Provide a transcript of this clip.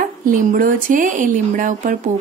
લીમડો છે, એ લીમડા ઉપર.